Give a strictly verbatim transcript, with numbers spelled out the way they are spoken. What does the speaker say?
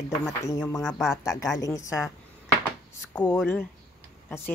Dumating yung mga bata galing sa school kasi.